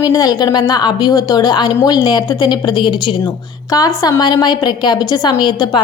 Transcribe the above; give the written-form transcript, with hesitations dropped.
നൽകണമെന്ന അഭ്യൂഹത്തോട് അനുമോൾ നേരത്തെ തന്നെ പ്രതികരിച്ചിരുന്നു. കാർ സമ്മാനമായി പ്രഖ്യാപിച്ച സമയത്ത്.